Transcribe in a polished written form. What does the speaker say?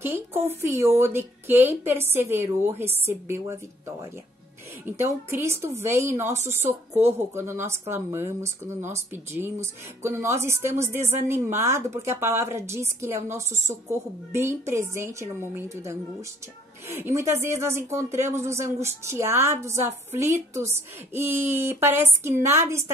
Quem confiou, de quem perseverou, recebeu a vitória. Então, Cristo vem em nosso socorro quando nós clamamos, quando nós pedimos, quando nós estamos desanimados, porque a palavra diz que Ele é o nosso socorro bem presente no momento da angústia. E muitas vezes nós encontramos nos angustiados, aflitos, e parece que nada está